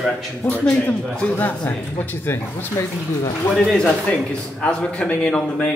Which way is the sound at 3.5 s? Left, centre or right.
Centre.